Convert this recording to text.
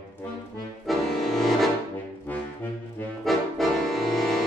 (no speech)